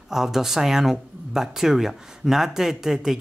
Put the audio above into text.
of the cyanobacteria. Not that they